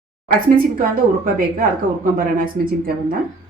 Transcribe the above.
ಹಸಿಮೆಣ್ಸಿನ್ಕಾಯಿ ಒಂದು ಹುರ್ಕೋಬೇಕು, ಅದಕ್ಕೆ ಹುರ್ಕೊಂಬರೋಣ ಹಸಿಮೆಣ್ಸಿನ್ಕಾಯಿ ಒಂದು.